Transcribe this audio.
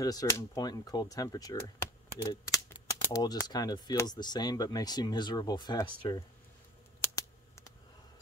At a certain point in cold temperature, it all just kind of feels the same, but makes you miserable faster.